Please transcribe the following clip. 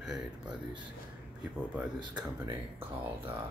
Paid by these people, by this company called